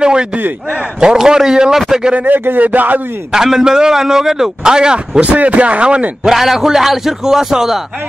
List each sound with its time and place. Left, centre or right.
0.0 s a sound: right
1.1 s a man's voice: centre
2.2 s speech: right
3.3 s a man's voice: centre
5.2 s speech: right
6.3 s a man's voice: centre